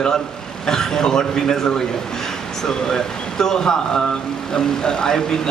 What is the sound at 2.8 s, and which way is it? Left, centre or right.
A man's voice, centre.